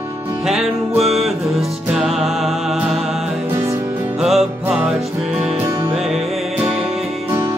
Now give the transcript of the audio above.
And were the skies of parchment made?